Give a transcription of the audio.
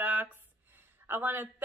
I want to